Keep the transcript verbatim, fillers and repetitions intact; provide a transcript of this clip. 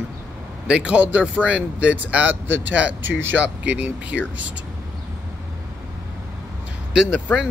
They called their friend that's at the tattoo shop getting pierced. Then the friend